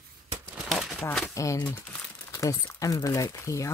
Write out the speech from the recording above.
Pop that in this envelope here.